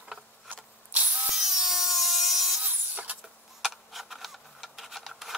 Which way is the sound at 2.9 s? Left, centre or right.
Right.